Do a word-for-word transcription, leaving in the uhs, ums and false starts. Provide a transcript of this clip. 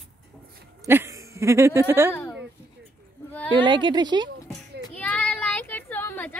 You like it, Rishi? Yeah, I like it so much.